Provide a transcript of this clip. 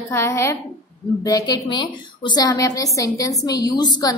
रखा है ब्रैकेट में, उसे हमें अपने सेंटेंस में यूज करना।